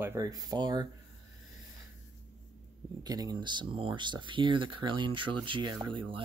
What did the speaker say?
By very far. Getting into some more stuff here. The Corellian Trilogy I really like.